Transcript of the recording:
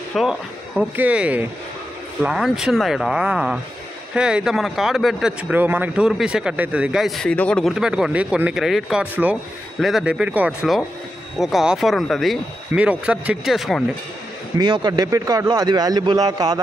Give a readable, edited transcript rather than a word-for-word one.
So okay, launch ఉందా ఇక్కడ? హే, అయితే మన కార్డు పెట్టచ్చు బ్రో, మనకి 2 రూపీసే కట్ అవుతుంది. గైస్, ఇది ఒకటి గుర్తుపెట్టుకోండి, కొన్ని క్రెడిట్ కార్డ్స్లో లేదా డెబిట్ కార్డ్స్లో ఒక ఆఫర్ ఉంటుంది, మీరు ఒకసారి చెక్ చేసుకోండి మీ యొక్క డెబిట్ కార్డులో అది వాల్యుబులా కాదా.